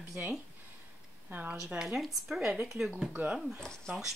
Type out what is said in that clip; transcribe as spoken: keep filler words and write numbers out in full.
Bien. Alors, je vais aller un petit peu avec le Goo Gum. Donc, je